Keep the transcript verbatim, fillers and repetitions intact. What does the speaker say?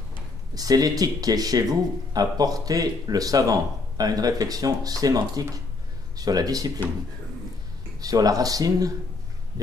C'est l'éthique qui, chez vous, a porté le savant à une réflexion sémantique sur la discipline, sur la racine.